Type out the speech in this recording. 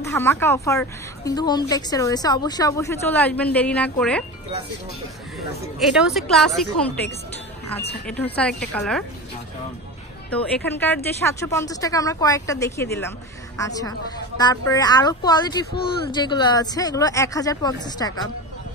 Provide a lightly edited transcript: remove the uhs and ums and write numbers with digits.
ধামাকা অফার কিন্তু হোম টেক্সে রয়েছে, অবশ্যই অবশ্যই চলে আসবেন দেরি না করে। এটা হচ্ছে classic home text. আচ্ছা, এটা হচ্ছে আরেকটা কালার। তো এখানকার যে 750 টাকা আমরা কয়েকটা দেখিয়ে দিলাম। আচ্ছা, তারপরে আরো কোয়ালিটি ফুল যেগুলো আছে এগুলো 1050 টাকা।